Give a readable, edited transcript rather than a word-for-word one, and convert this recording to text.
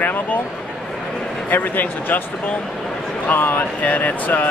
Programmable, everything's adjustable, and it's